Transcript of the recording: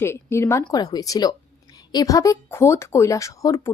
নির্মাণ করা হয়েছিল। এভাবে খোদ কৈলাসহর।